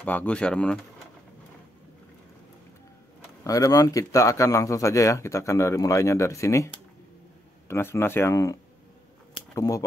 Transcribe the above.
bagus ya teman-teman. Nah teman-teman, kita akan langsung saja ya. Kita akan mulainya dari sini. Tunas-tunas yang tumbuh.